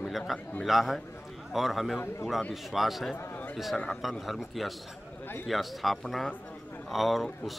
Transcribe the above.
मिला है और हमें पूरा विश्वास है कि सनातन धर्म की स्थापना और।